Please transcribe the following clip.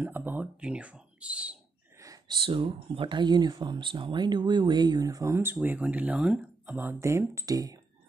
About uniforms. So what are uniforms? Now, why do we wear uniforms? We are going to learn about them today.